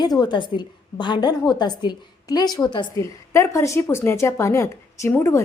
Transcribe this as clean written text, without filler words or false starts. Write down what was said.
होत असतील, भांडण होत असतील, क्लेश होत असतील, तर फरशी पुसण्याच्या पाण्यात चिमूटभर.